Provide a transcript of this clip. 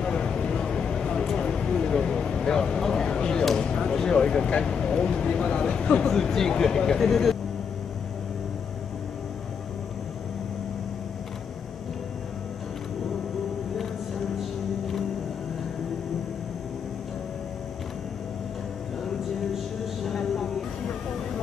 没有，我是有一个该致敬的一个。